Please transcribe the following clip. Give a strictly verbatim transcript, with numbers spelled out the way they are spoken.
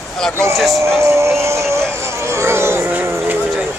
Hello, gorgeous.